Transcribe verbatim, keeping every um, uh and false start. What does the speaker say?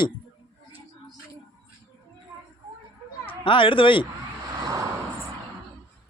ஆ, எடுத்து வை.